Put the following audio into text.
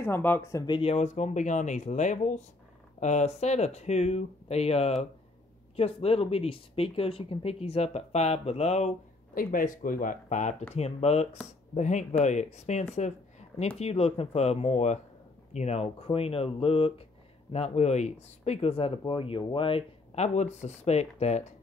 Unboxing video is going to be on these Levels. Set of two. They just little bitty speakers. You can pick these up at Five Below. They basically like 5 to 10 bucks. They ain't very expensive. And if you're looking for a more, you know, cleaner look, not really speakers that'll blow you away, I would suspect that.